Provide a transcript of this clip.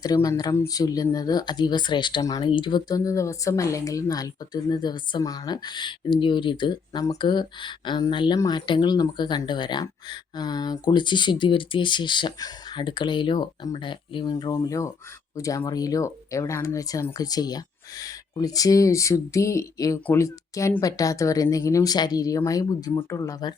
മന്ത്രം ചൊല്ലുന്നത് അതീവ ശ്രേഷ്ഠമാണ്. 21 ദിവസം അല്ലെങ്കിൽ 41 ദിവസമാണ് ഇതിന്റെ ഒരിത്. നമുക്ക് നല്ല മാറ്റങ്ങൾ നമുക്ക് കണ്ടുവരാം. കുളിച്ച് ശുദ്ധി വരുത്തിയ ശേഷം അടുക്കളയിലോ നമ്മുടെ ലിവിങ് റൂമിലോ പൂജാമുറിയിലോ എവിടെയാണെന്ന് വെച്ചാൽ നമുക്ക് ചെയ്യാം. കുളിച്ച് ശുദ്ധി കുളിക്കാൻ പറ്റാത്തവർ, എന്തെങ്കിലും ശാരീരികമായി ബുദ്ധിമുട്ടുള്ളവർ.